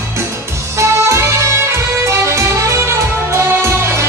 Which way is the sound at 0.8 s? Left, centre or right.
Right.